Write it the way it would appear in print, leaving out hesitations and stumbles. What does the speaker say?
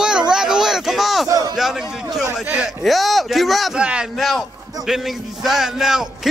With him, rap it with him, come on. Y'all niggas get killed like that. Yeah, keep rapping. Sliding out. Then niggas be sliding out.